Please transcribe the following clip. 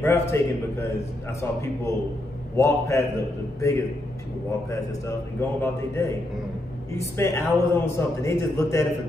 Breathtaking because I saw people walk past the biggest people walk past and stuff and go about their day. You spent hours on something. They just looked at it for